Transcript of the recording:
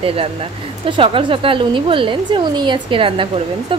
রান্না। তো সকাল সকাল উনি বললেন যে উনি আজকে রান্না করবেন। তো।